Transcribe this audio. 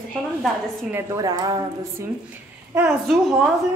Tonalidade assim, né? Dourado, assim. É azul, rosa.